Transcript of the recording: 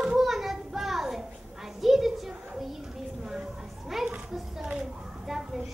Його надбали, а дідочок у їх бігма, а смерть з косою за плечима.